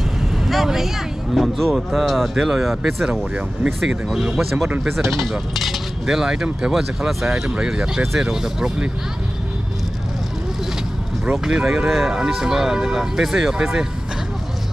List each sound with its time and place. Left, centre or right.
0.5 s vehicle: centre
1.3 s speech: centre
11.3 s speech: centre